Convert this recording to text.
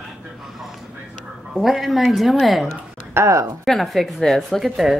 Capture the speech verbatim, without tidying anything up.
What am I doing? Oh, I'm gonna fix this. Look at this.